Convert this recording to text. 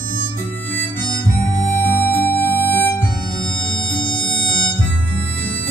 (no speech)